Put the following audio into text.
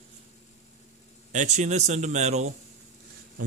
Etching this into metal. I'm